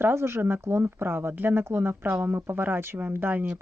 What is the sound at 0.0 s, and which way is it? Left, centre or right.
Speech, right.